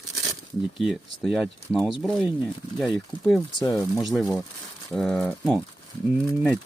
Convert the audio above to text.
які стоять на озброєнні. Я їх купив. Це, можливо, ну, не